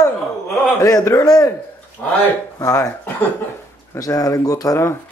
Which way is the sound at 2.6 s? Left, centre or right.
Left.